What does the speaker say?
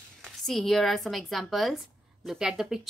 See, here are some examples. Look at the picture.